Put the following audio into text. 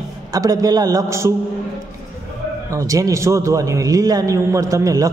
આપણે પહેલાં લખશું જેની શોધવાની હોય. લીલાની ઉંમર તમે.